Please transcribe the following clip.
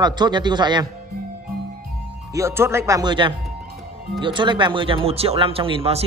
Là chốt nhắn tin số em. Hiệu chốt lách 30 cho em. Hiệu chốt lách 30 cho em, 1.500.000 bao ship.